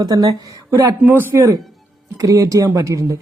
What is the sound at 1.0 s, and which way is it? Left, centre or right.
Speech, right.